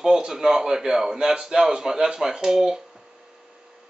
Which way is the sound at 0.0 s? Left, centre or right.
Centre.